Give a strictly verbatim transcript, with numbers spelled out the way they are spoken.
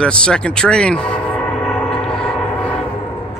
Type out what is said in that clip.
That second train.